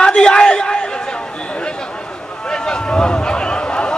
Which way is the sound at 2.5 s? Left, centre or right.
Centre.